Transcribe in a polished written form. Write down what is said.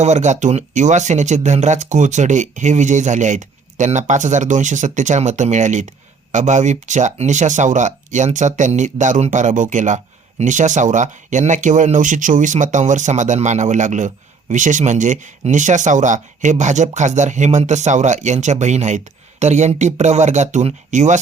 वर्गातून युवा सेनेचे धनराज कोहचडे हे विजयी झाले आहेत. त्यांना 5247 मतं मिळालीत. अभाविपच्या निशा सावरा यांचा त्यांनी दारुण पराभव केला. निशा सावरा यांना केवळ 924 मतांवर समाधान मानावं लागलं. विशेष म्हणजे निशा सावरा हे भाजप खासदार हेमंत सावरा यांच्या बहीण आहेत. तर NT प्रवर्गातून युवा